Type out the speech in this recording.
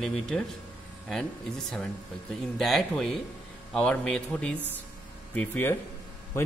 Millimeter and is 7. So in that way our method is prepared. When